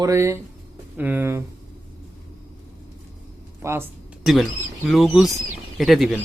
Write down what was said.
পরে 5 দিবেন, গ্লুকোজ এটা দিবেন।